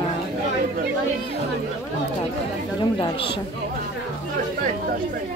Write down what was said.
Так, идем дальше.